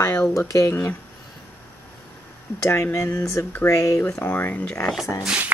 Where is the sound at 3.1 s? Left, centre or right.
Left.